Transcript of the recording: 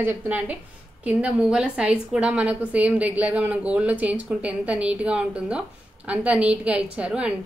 చెప్తున్నా అంటే కింద మువ్వల సైజ్ కూడా మనకు సేమ్ రెగ్యులర్గా మనం గోల్డ్లో చేయించుకుంటే ఎంత నీట్గా ఉంటుందో అంత నీట్గా ఇచ్చారు. అండ్.